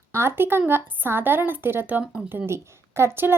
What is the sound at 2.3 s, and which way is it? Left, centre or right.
A woman's voice, right.